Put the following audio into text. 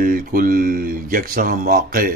बिल्कुल यकसां मौके।